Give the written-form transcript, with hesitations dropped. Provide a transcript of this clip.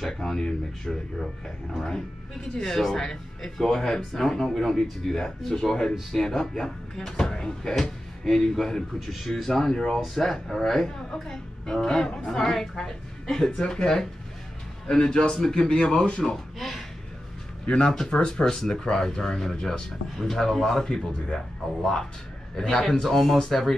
Check on you and make sure that you're okay, all right? We could do the other side if Go ahead. No, we don't need to do that. So go ahead and stand up. Yeah. Okay, I'm sorry. Okay. And you can go ahead and put your shoes on. You're all set. All right? Oh, okay. Thank you. All right. I'm sorry I cried. It's okay. An adjustment can be emotional. You're not the first person to cry during an adjustment. We've had a lot of people do that. A lot. It happens almost every